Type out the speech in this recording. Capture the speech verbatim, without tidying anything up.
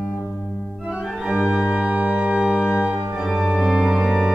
(no speech)